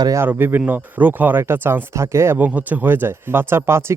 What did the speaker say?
আরো বিভিন্ন রোগ হওয়ার একটা চান্স থাকে এবং হচ্ছে হয়ে যায়। বাচ্চার পা।